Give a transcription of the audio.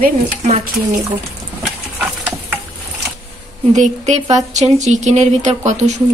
মাখিয়ে নেব। দেখতে পাচ্ছেন চিকেনের ভিতর কত সুন্দর।